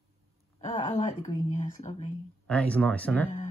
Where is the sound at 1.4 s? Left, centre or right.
Left.